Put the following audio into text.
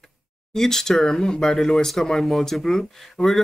each term by the lowest common multiple. We're